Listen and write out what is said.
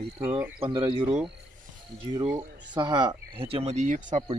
इथं 15006 ह्याच्यामध्ये एक सापडली.